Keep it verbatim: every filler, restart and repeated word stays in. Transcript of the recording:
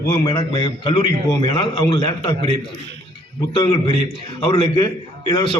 போகும், கல்லூரிக்கு போவோம். ஆனால் அவங்க லேப்டாப் ஃப்ரீ, புத்தகங்கள் ஃப்ரீ, அவர்களுக்கு இலவச.